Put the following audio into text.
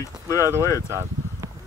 Flew out of the way in time.